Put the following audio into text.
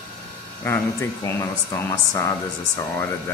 Ah, não tem como, elas estão amassadas essa hora.